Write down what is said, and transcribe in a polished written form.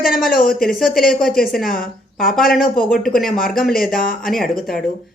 జన్మలో తెలుసో తెలియకో చేసిన పాపాలను పోగొట్టుకునే మార్గం లేదా అని అడుగుతాడు.